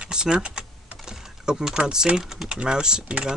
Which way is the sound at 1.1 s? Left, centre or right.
Centre.